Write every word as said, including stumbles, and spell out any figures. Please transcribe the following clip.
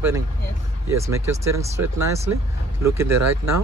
Happening. Yes. Yes, make your steering straight nicely. Look in the right now.